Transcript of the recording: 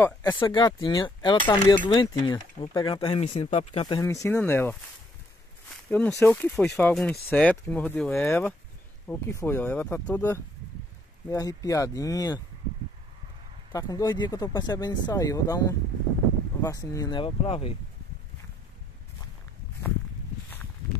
Essa gatinha, ela tá meio doentinha. Vou pegar uma terramicina para aplicar uma terramicina nela. Eu não sei o que foi, se foi algum inseto que mordeu ela ou o que foi, ó. Ela tá toda meio arrepiadinha. Tá com 2 dias que eu tô percebendo isso aí. Vou dar uma vacininha nela pra ver.